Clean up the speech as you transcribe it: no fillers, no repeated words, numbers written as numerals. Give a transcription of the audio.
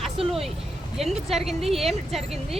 అసలు ఎందుకు జరిగింది, ఏమిటి జరిగింది?